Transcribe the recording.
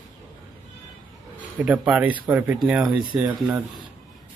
এটা per square feet নেওয়া হয়েছে আপনার।